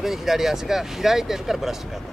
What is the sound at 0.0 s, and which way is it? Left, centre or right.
Speech, centre.